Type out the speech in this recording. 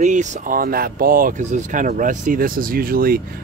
Grease on that ball because it's kind of rusty. This is usually